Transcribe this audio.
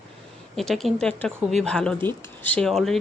এটা কিন্তু একটা খুবই ভালো দিক। সে অলরেডি।